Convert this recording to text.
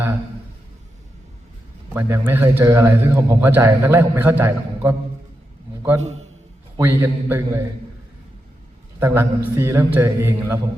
มันยังไม่เคยเจออะไร ซึ่งผมเข้าใจแรกๆผมไม่เข้าใจหรอกผมก็คุยกันตึงเลย แต่หลังซีเริ่มเจอเองแล้วผม